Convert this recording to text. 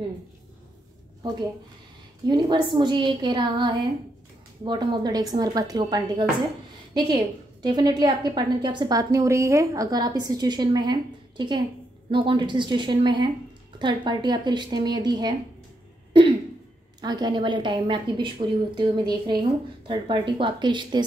Okay, universe मुझे ये कह रहा है, bottom of the deck हमारे पास three of pentacles है। देखिए डेफिनेटली आपके पार्टनर की आपसे बात नहीं हो रही है अगर आप इस सिचुएशन में हैं, ठीक है, no contact situation में है, थर्ड पार्टी आपके रिश्ते में यदि है, आगे आने वाले टाइम में आपकी विश पूरी होते हुए मैं देख रही हूँ थर्ड पार्टी को आपके रिश्ते।